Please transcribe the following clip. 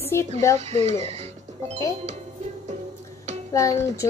Seat belt dulu. Oke. Lanjut.